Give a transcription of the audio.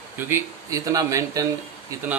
क्योंकि इतना मेंटेन, इतना।